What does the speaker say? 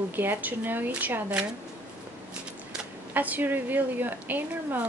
Get to know each other as you reveal your innermost.